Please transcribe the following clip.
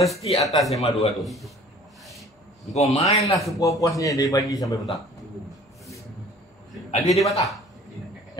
Mesti atas MA 200. Kau mainlah sepuas-puasnya dari pagi sampai petang. Ada dia patah.